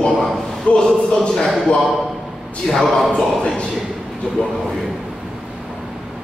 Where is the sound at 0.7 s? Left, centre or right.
Left.